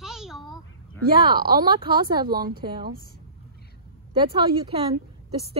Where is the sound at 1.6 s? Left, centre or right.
Centre.